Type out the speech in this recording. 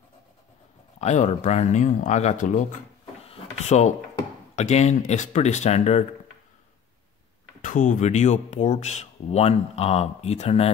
I ordered brand new. I got to look. So again, it's pretty standard. Two video ports, one Ethernet.